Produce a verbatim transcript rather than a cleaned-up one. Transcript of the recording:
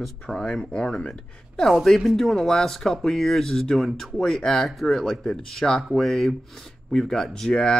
Prime ornament. Now, what they've been doing the last couple years is doing toy accurate, like they did Shockwave. We've got Jack.